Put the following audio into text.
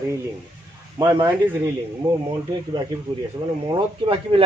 Reeling. My mind is reeling. মোৰ মনটোৱে কিবা কিবি কৰি আছে, মানে মনত কিবা কিবি।